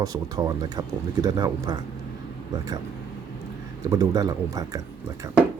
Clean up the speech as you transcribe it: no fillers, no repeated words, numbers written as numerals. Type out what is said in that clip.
โสธรนะครับผมนี่คือด้านหน้าองค์พระ นะครับ จะมาดูด้านหลังองค์พระกันนะครับ